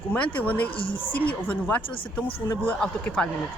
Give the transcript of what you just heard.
Документи, вони і їх сім'ї обвинувачувалися в тому, що вони були автокефальними.